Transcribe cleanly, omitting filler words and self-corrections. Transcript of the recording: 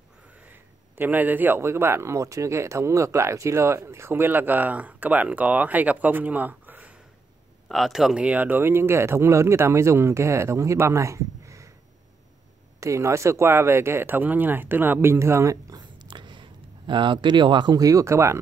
Thì hôm nay giới thiệu với các bạn một trong những cái hệ thống ngược lại của chiller ấy. Thì không biết là các bạn có hay gặp không, nhưng mà thường thì đối với những cái hệ thống lớn người ta mới dùng cái hệ thống heat pump này. Thì nói sơ qua về cái hệ thống nó như này, tức là bình thường ấy, cái điều hòa không khí của các bạn.